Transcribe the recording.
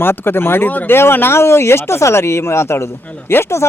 ಮಾತುಕತೆ ಮಾಡಿದ್ರ? ದೇವ, ನಾವು ಎಷ್ಟು ಸಲ ರೀ ಮಾತಾಡೋದು, ಎಷ್ಟು ಸಲ?